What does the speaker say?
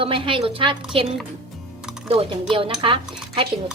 อไม่ให้รสชาติเค็ม โดดอย่างเดียวนะคะ ให้เป็นรส